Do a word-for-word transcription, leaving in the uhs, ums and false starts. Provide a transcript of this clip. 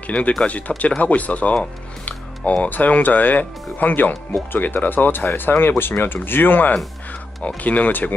기능들까지 탑재를 하고 있어서 어, 사용자의 그 환경, 목적에 따라서 잘 사용해 보시면 좀 유용한 어, 기능을 제공.